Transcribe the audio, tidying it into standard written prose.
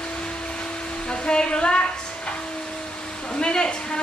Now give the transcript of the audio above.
Okay, relax. Got a minute and